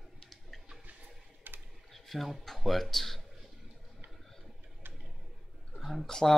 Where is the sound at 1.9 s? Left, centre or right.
Centre.